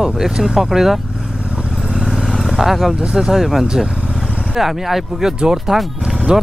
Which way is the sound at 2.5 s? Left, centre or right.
Centre.